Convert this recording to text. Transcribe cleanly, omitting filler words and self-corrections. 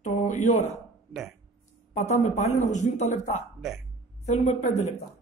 Η ώρα. Ναι. Πατάμε πάλι να σβήνουν τα λεπτά. Ναι. Θέλουμε 5 λεπτά.